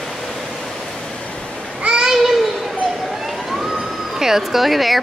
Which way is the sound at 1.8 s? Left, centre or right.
Centre.